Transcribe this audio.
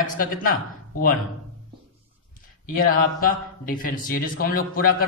X का कितना 1। ये रहा आपका डिफरेंशिएट। इसको हम लोग पूरा कर।